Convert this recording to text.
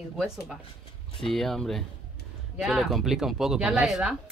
Huesos, va. Sí, hombre. Ya, se le complica un poco con eso. ya la edad.